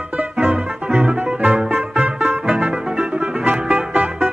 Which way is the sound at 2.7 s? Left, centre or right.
Centre.